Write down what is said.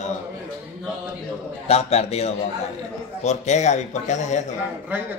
Estás perdido vos, Gaby. ¿Por qué, Gaby? ¿Por qué haces eso?